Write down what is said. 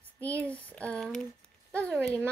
These, doesn't really matter.